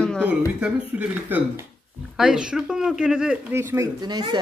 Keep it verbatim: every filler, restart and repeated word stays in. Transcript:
Doğru. Vitamin suyla birlikte alınır. Hayır, şurup ama gene de değişime gitti. Neyse.